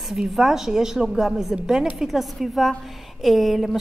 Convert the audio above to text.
לסביבה, שיש לו גם איזה benefit לסביבה.